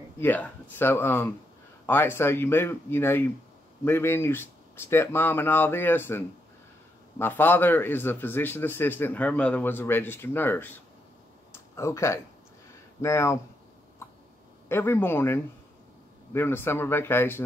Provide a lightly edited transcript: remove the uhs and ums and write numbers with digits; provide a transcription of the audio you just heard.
Yeah. So, all right. So you move, you move in your stepmom and all this, and my father is a physician assistant. Her mother was a registered nurse. Okay. Now, every morning during the summer vacation,